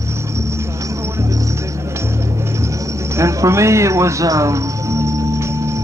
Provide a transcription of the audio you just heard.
And for me, it was.